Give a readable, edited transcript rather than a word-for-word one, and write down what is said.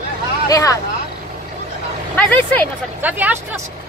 Errado. Mas é isso aí, meus amigos. A viagem